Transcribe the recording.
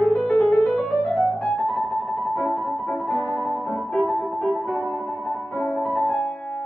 (no speech)